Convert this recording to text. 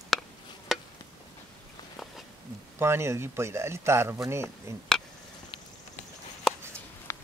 पानी अघि पहिला अलि तार्नु पर्ने।